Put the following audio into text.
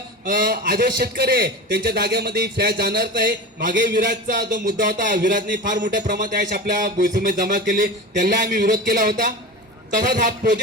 आदर्श शेतकरी आहे त्यांच्या जागेमध्ये फ्लॅश जाणारच आहे. मागे विराजचा जो मुद्दा होता, विराजने फार मोठ्या प्रमाणात ॲश आपल्या बोईसरमध्ये जमा केले, त्यांना आम्ही विरोध केला होता. तसाच हा प्रोजेक्ट.